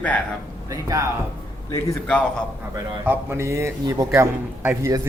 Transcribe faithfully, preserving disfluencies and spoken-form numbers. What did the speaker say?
แปดครับ เลขที่เก้าครับ เลขที่ สิบเก้า ครับ อ่าไปเลย ครับ วันนี้มีโปรแกรม I P S.